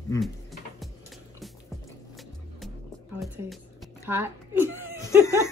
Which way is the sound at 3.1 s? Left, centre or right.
Centre.